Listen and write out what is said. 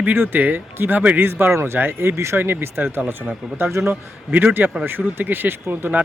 ভিডিওতে কিভাবে রিচ বাড়ানো যায় এই বিষয় নিয়ে বিস্তারিত আলোচনা করব। তার জন্য ভিডিওটি আপনারা শুরু থেকে শেষ পর্যন্ত না।